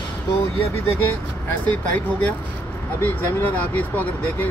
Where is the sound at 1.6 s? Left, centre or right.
Left.